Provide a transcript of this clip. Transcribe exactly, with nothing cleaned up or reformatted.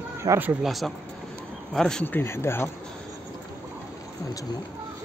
يعرف البلاصة ويعرف شنو كاين حداها. هانتوما.